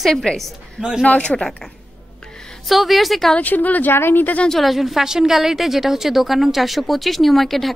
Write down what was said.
Same price 900 টাকা। So viewers, এই কালেকশনগুলো যারাই নিতে চান চলে আসবেন ফ্যাশন গ্যালারিতে, যেটা হচ্ছে দোকান নং 425, নিউ মার্কেট, ঢাকা।